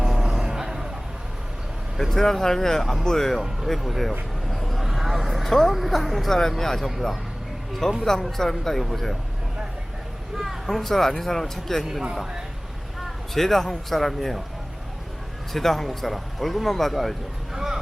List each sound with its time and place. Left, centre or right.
0.0 s vehicle: centre
2.0 s speech: centre
4.4 s vehicle: centre
8.0 s speech: centre
10.3 s speech: centre
13.3 s speech: centre
15.5 s speech: centre
17.5 s a sound: centre